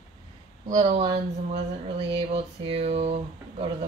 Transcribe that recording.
little ones and wasn't really able to go to the